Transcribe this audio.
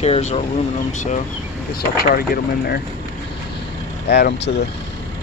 Chairs are aluminum, so I guess I'll try to get them in there. Add them to the